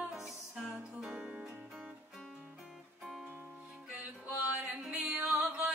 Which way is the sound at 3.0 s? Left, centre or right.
Centre.